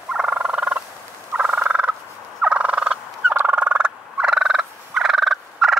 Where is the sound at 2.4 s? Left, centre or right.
Centre.